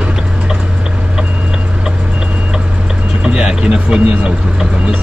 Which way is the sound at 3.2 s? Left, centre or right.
Centre.